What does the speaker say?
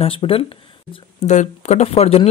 Hospital. The cutoff for general